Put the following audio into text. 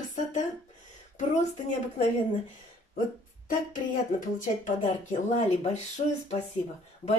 Красота просто необыкновенная. Вот так приятно получать подарки. Лали, большое спасибо.